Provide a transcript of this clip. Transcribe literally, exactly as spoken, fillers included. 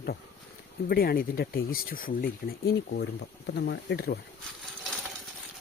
കേട്ടോ. ഇവിടെയാണ് ഇതിന്റെ ടേസ്റ്റ് ഫുള്ളിരിക്കണേ. ഇനി കോരുമ്പോൾ അപ്പം നമ്മൾ ഇടുവാണ്.